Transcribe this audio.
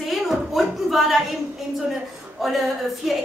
Und unten war da eben so eine olle viereckige.